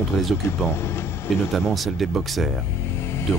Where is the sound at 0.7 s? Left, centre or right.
Left.